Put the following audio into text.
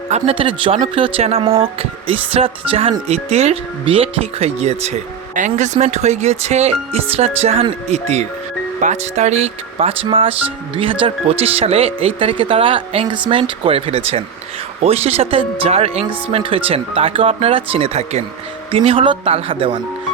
আপনাদের জনপ্রিয় চেনামুখ ইসরাত জাহান ইতির বিয়ে ঠিক হয়ে গিয়েছে, এঙ্গেজমেন্ট হয়ে গিয়েছে ইসরাত জাহান ইতির। 5 তারিখ 5 মাস 2025 সালে এই তারিখে তারা এঙ্গেজমেন্ট করে ফেলেছেন। ঐশীর সাথে যার এঙ্গেজমেন্ট হয়েছেন তাকেও আপনারা চিনে থাকেন, তিনি হলো তালহা দেওয়ান।